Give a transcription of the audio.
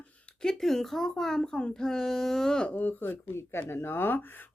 คิดถึงข้อความของเธอ เออเคยคุยกันนะเนาะ